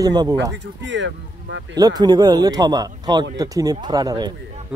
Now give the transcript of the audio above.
ယမၤဘူၣ်ဘၣ်, လၢထွံၣ်န့ၣ်ကလၢထီၣ်မး ထီၣ်တထံၣ်န့ၣ်ဖြးတၢ်ရဲၣ်,